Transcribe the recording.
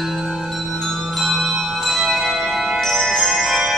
(no speech)